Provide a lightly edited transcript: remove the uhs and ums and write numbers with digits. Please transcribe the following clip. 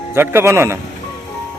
झटका बनवा ना.